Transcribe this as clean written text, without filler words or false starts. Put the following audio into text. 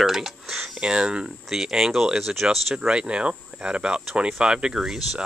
And the angle is adjusted right now at about 25 degrees.